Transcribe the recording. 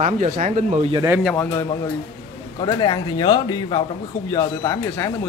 8 giờ sáng đến 10 giờ đêm nha mọi người. Mọi người có đến đây ăn thì nhớ đi vào trong cái khung giờ từ 8 giờ sáng tới 10.